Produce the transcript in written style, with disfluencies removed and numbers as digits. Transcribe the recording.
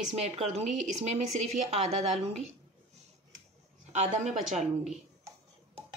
इसमें ऐड कर दूंगी। इसमें मैं सिर्फ ये आधा डालूंगी, आधा मैं बचा लूँगी।